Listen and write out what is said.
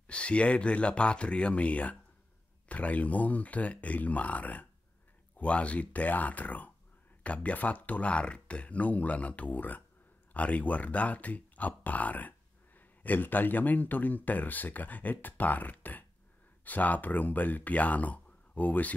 Siede la patria mia tra il monte e il mare, quasi teatro ch'abbia fatto l'arte, non la natura, a riguardati appare, e il Tagliamento l'interseca et parte. S'apre un bel piano ove si.